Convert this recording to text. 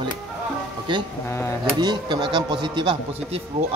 Okey. Jadi kami akan positif lah, positif rho.